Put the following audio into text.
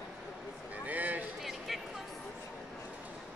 Finish. Danny, get close.